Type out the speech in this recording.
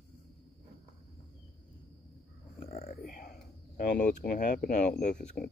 Alright. I don't know what's going to happen. I don't know if it's going to